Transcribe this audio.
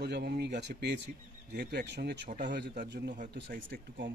জাম আমি গাছে পেয়েছি, যেহেতু একসঙ্গে ছটা হয়েছে তার জন্য হয়তো সাইজটা একটু কম।